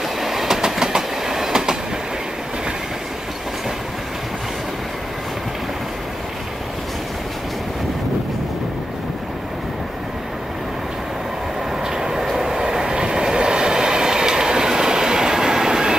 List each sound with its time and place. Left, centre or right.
0.2 s train: centre
11.8 s vehicle: right
12.5 s train: right